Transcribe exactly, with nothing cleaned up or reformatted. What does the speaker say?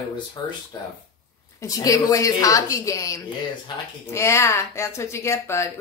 It was her stuff. And she and gave away his, his hockey game. Yeah, his hockey game. Yeah, that's what you get, bud.